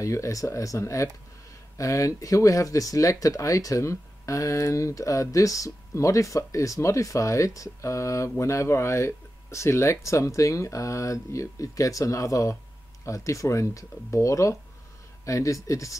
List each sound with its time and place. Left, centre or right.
0.0 s speech: left